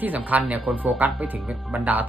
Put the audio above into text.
ที่สำคัญเนี่ยคนโฟกัสไปถึงบรรดา